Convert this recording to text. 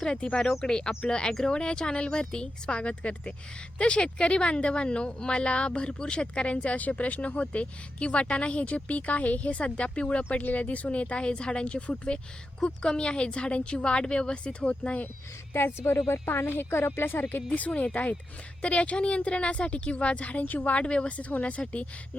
प्रतिभा रोकडे आपलं ॲग्रोवड या चॅनलवरती स्वागत करते. तर शेतकरी बांधवांनो, मला भरपूर शेतकऱ्यांचे असे प्रश्न होते की वाटाणा हे जे पीक आहे हे सध्या पिवळं पडलेलं दिसून येत आहे, झाडांचे फुटवे खूप कमी आहेत, झाडांची वाढ व्यवस्थित होत नाही, त्याचबरोबर पानं हे करपल्यासारखे दिसून येत आहेत. तर याच्या नियंत्रणासाठी किंवा झाडांची वाढ व्यवस्थित होण्यासाठी